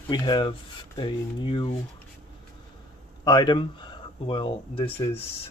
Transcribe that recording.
We have a new item. Well, this is